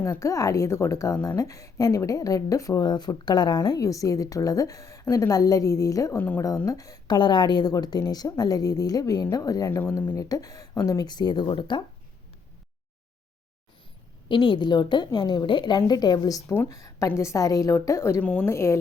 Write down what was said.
നിങ്ങൾക്ക് ആഡ് ചെയ്ത് കൊടുക്കാവുന്നതാണ്. ഞാനിവിടെ റെഡ് ഫുഡ് കളറാണ് യൂസ് ചെയ്തിട്ടുള്ളത്. എന്നിട്ട് നല്ല രീതിയിൽ ഒന്നും കൂടെ ഒന്ന് കളർ ആഡ് ചെയ്ത് കൊടുത്തതിന് ശേഷം നല്ല രീതിയിൽ വീണ്ടും ഒരു 2-3 മിനിറ്റ് ഒന്ന് മിക്സ് ചെയ്ത് കൊടുക്കാം. ഇനി ഇതിലോട്ട് ഞാനിവിടെ 2 ടേബിൾ സ്പൂൺ പഞ്ചസാരയിലോട്ട് ഒരു 3